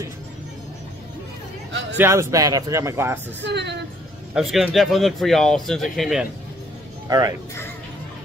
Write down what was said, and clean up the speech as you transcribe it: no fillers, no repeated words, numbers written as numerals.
See, I was bad. I forgot my glasses. I was going to definitely look for y'all as soon as I came in. All right.